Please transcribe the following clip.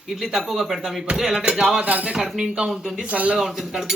ఇడ్లీ తక్కువగా పెడతాం ఇప్పుడు. ఎలా అంటే జావా తాగితే కడుపు నిండా ఉంటుంది, చల్లగా ఉంటుంది కడుపు.